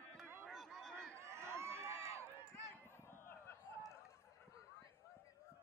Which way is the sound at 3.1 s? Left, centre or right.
Left.